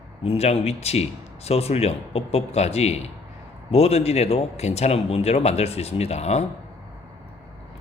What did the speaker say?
문장 위치, 서술형, 어법까지 뭐든지 내도 괜찮은 문제로 만들 수 있습니다.